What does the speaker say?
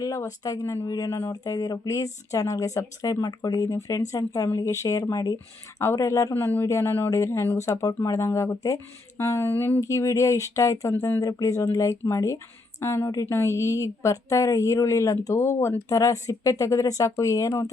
ಎಲ್ಲ ಹೊಸ್ದಾಗಿ ನನ್ನ ವೀಡಿಯೋನ ನೋಡ್ತಾ ಇದ್ದೀರೋ, ಪ್ಲೀಸ್ ಚಾನಲ್ಗೆ ಸಬ್ಸ್ಕ್ರೈಬ್ ಮಾಡ್ಕೊಳ್ಳಿ. ನಿಮ್ಮ ಫ್ರೆಂಡ್ಸ್ ಆ್ಯಂಡ್ ಫ್ಯಾಮಿಲಿಗೆ ಶೇರ್ ಮಾಡಿ. ಅವರೆಲ್ಲರೂ ನನ್ನ ವೀಡಿಯೋನ ನೋಡಿದರೆ ನನಗೂ ಸಪೋರ್ಟ್ ಮಾಡ್ದಂಗೆ ಆಗುತ್ತೆ. ನಿಮ್ಗೆ ಈ ವಿಡಿಯೋ ಇಷ್ಟ ಆಯಿತು ಅಂತಂದರೆ ಪ್ಲೀಸ್ ಒಂದು ಲೈಕ್ ಮಾಡಿ. ನೋಡಿ, ಈಗ ಬರ್ತಾ ಇರೋ ಈರುಳ್ಳಿಲಂತೂ ಒಂಥರ ಸಿಪ್ಪೆ ತೆಗೆದ್ರೆ ಸಾಕು, ಏನು ಅಂತ.